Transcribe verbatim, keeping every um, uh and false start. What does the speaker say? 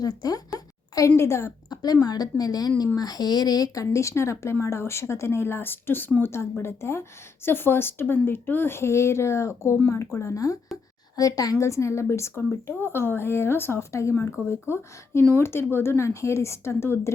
ಇರುತ್ತೆ. ಆ್ಯಂಡ್ ಇದು ಅಪ್ಲೈ ಮಾಡಿದ್ಮೇಲೆ ನಿಮ್ಮ ಹೇರೇ ಕಂಡೀಷ್ನರ್ ಅಪ್ಲೈ ಮಾಡೋ ಅವಶ್ಯಕತೆಯೇ ಇಲ್ಲ, ಅಷ್ಟು ಸ್ಮೂತ್ ಆಗಿಬಿಡುತ್ತೆ. ಸೊ ಫಸ್ಟ್ ಬಂದುಬಿಟ್ಟು ಹೇರ್ ಕೋಮ್ ಮಾಡ್ಕೊಳ್ಳೋಣ. ಅದೇ ಟ್ಯಾಂಗಲ್ಸ್ನೆಲ್ಲ ಬಿಡಿಸ್ಕೊಂಡ್ಬಿಟ್ಟು ಹೇರು ಸಾಫ್ಟಾಗಿ ಮಾಡ್ಕೋಬೇಕು. ನೀವು ನೋಡ್ತಿರ್ಬೋದು, ನಾನು ಹೇರ್ ಇಷ್ಟಂತೂ ಉದ್ರಿ.